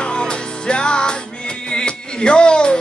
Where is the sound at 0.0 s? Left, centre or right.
Left.